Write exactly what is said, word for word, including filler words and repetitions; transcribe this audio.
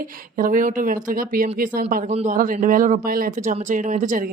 ఇరవై ఒకటో విడతగా పీఎం కిసాన్ పథకం ద్వారా రెండు వేల రూపాయలు అయితే జమ చేయడం అయితే జరిగింది.